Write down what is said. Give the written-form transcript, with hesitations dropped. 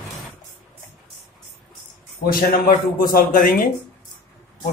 Question number 2 को solve करेंगे।